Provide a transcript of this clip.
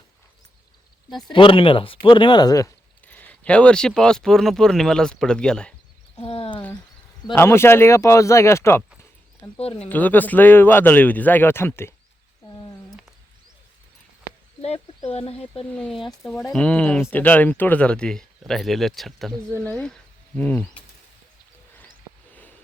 दसऱ्या. पौर्णिमेला, पौर्णिमेलाच ग. ह्या वर्षी पाऊस पूर्ण पौर्णिमेलाच पडत गेलाय. हा, बरोबर. आमुष आली का पाऊस जाग्यावर स्टॉप. आणि पौर्णिमा. तुझं कसलं वादळ होती, जाग्यावर थांबते. हा. लय फुटवा नाही पण असं वडायला. ते डाळिंब तोड जरा, ती राहिलेले छटताना. तुझं नव्हे. हम्म.